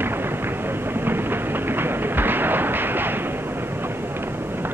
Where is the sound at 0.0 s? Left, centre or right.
Right.